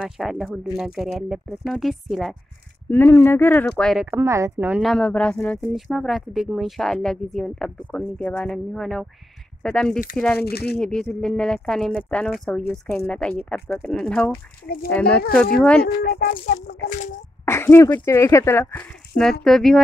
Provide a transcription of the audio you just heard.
ማሻአላ ሁሉ ነገር ያለበት ነው። ደስ ይላል። ምንም ነገር ርቆ አይርቅም ማለት ነው። እና መብራቱ ነው ትንሽ፣ መብራቱ ደግሞ ኢንሻአላህ ጊዜውን ጠብቆ የሚገባ ነው የሚሆነው። በጣም ደስ ይላል። እንግዲህ ቤቱን ልንለካ ነው የመጣ ነው። ሰውየው እስከሚመጣ እየጠበቅን ነው። መጥቶ ቢሆን እኔ ቁጭ በይ ከጥለው መጥቶ ቢሆን።